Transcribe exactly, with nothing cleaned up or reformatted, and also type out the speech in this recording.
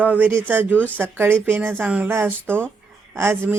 स्ट्रॉबेरीचा juice सकाळी पिणं चांगला असतो. आज मी.